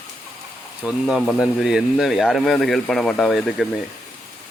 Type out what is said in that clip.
சொந்தம் பந்தன்னு சொல்லி என்ன யாருமே வந்து ஹெல்ப் பண்ண மாட்டாங்க எதுக்குமே.